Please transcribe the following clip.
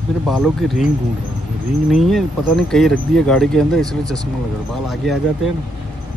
मेरे बालों की रिंग ढूंढ रहा हूँ, रिंग नहीं है, पता नहीं कहीं रख दी है गाड़ी के अंदर, इसलिए चश्मा लग रहा है। बाल आगे आ जाते हैं ना।